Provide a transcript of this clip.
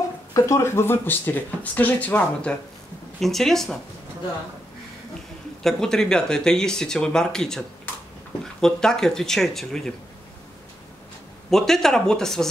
Которых вы выпустили. Скажите, вам это интересно? Да. Так вот, ребята, это и есть сетевой маркетинг. Вот так и отвечаете людям. Вот это работа с